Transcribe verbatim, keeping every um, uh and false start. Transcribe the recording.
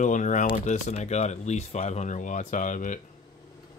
Fiddling around with this, and I got at least five hundred watts out of it.